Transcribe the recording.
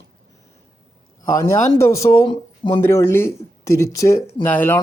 ഞാൻ ദിവസവും മുന്തിരിവള്ളി തിരിച്ച് നൈലോൺ